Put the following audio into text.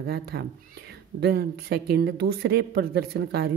गया था। सेकंड, दूसरे प्रदर्शनकारियों।